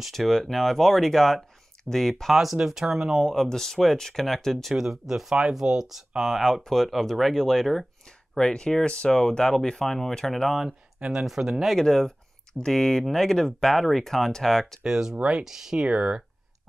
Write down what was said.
To it. Now I've already got the positive terminal of the switch connected to the 5 volt output of the regulator right here, so that'll be fine when we turn it on. And then for the negative battery contact is right here.